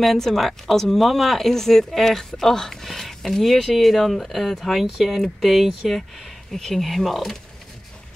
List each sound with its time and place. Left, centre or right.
0.0 s speech: centre